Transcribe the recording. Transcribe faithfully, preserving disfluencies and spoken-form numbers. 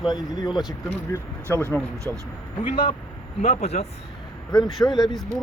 İlgili yola çıktığımız bir çalışmamız bu çalışma. Bugün ne, yap- ne yapacağız? Efendim şöyle, biz burada